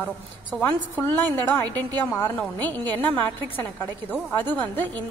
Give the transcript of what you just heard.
So once ஃபுல்லாக இந்த இடம் ஐடென்டிட்டியாக மாறின உடனே இங்கே என்ன மேட்ரிக்ஸ் எனக்கு கிடைக்குதோ அது வந்து.